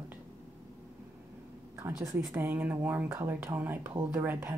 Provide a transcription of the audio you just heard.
Consciously staying in the warm color tone, I pulled the red pen.